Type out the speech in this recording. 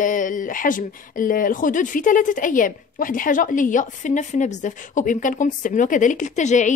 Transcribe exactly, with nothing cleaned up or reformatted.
حجم الخدود في ثلاثة أيام. واحد الحاجة اللي هي فنه فنه بزاف، وبامكانكم تستعملوها كذلك للتجاعيد.